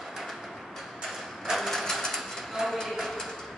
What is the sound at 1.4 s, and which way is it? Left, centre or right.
Sewing machine, centre.